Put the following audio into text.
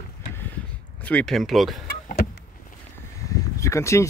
3-pin plug. As we continue